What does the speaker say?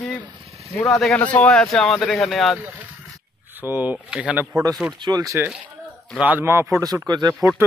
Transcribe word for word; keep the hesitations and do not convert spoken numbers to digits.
মুরাদ এখানে সবাই আছে আমাদের এখানে আজ। সো এখানে ফটোশুট চলছে, রাজমা ফটোশুট করছে। ফটো।